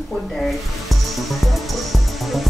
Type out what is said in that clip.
Quote directly.